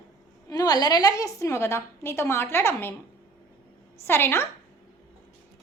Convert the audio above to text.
నువ్వు అల్లరల్లరి చేస్తున్నావు కదా, నీతో మాట్లాడం మేము, సరేనా?